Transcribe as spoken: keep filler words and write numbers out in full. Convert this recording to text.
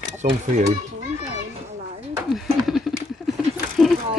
Some for you.